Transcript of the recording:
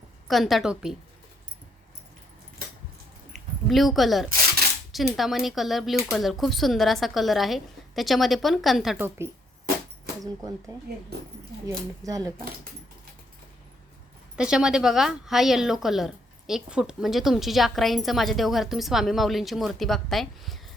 कंता टोपी, blue colour, Chintamani colour, blue colour, खूप सुंदर असा कलर आहे. त्याच्यामध्ये पण कंथा टोपी. अजून कोणतं आहे? येल्लो झालं का? त्याच्यामध्ये बघा, हा येल्लो कलर, 1 फूट, म्हणजे तुमची जी 11 इंच माझ्या देवघरात तुम्ही स्वामी माऊलींची मूर्ती बघताय.